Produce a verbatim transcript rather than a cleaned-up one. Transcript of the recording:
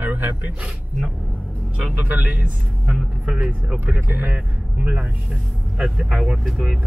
Are you happy? No. Sono feliz? I'm not feliz. Eu queria Perché? Comer um lanche. I, I wanted to eat.